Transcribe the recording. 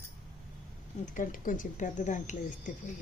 ఎందుకంటే కొంచెం పెద్ద దాంట్లో వేస్తే పోయి.